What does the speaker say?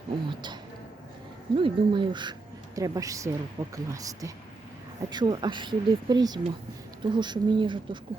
От. Ну і думаю ж, треба ж сиру покласти. А чого аж сюди в призму? Того, що мені ж отож.